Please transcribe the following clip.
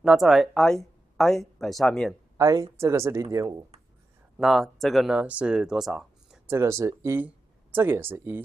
那再来 I，I 摆下面，I 这个是0.5，那这个呢是多少？这个是1，这个也是1。